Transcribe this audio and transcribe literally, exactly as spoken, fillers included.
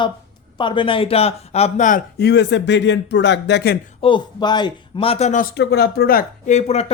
পারবে না। এটা আপনার USA variant product. দেখেন, ওহ ভাই, মাথা নষ্ট করা প্রোডাক্ট। এই প্রোডাক্টটা।